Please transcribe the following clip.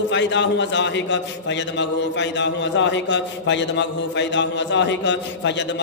فإذا هو زاهق، فيدمغه فإذا هو زاهق، فيدمغه فإذا هو زاهق، فيدمغه۔